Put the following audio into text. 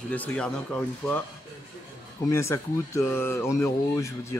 Je vous laisse regarder encore une fois combien ça coûte en euros, je vous dirai.